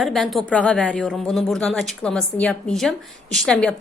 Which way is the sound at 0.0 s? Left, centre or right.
Centre.